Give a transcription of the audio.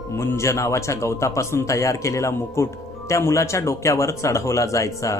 मुंज नावाच्या गवतापासून तयार केलेला मुकुट त्या मुलाच्या डोक्यावर चढवला जायचा.